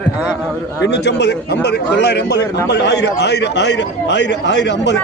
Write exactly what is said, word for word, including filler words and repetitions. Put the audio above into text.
എണ്ണൂറ്റമ്പത്, അമ്പത്, തൊള്ളായിരം, അമ്പത്, അമ്പത്, ആയിരം, ആയിരം, ആയിരം, ആയിരം, ആയിരം, അമ്പത്.